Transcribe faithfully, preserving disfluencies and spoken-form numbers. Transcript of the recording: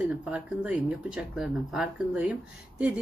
Senin farkındayım, yapacaklarının farkındayım dedi.